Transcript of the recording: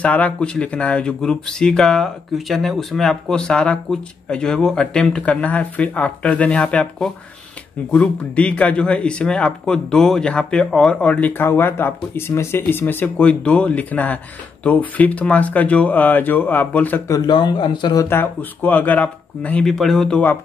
सारा कुछ लिखना है। जो ग्रुप सी का क्वेश्चन है उसमें आपको सारा कुछ जो है वो अटेम्प्ट करना है। फिर आफ्टर then यहाँ पे आपको ग्रुप डी का जो है इसमें आपको दो जहाँ पे और लिखा हुआ है तो आपको इसमें से कोई दो लिखना है। तो फिफ्थ मार्क्स का जो आप बोल सकते हो लॉन्ग आंसर होता है उसको अगर आप नहीं भी पढ़े हो तो आप।